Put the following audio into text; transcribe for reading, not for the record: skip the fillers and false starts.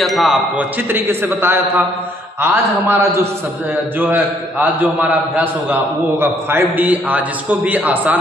था, आपको अच्छी तरीके से बताया था। आज हमारा जो है, आज जो हमारा अभ्यास होगा वो होगा 5D। आज इसको भी आसान।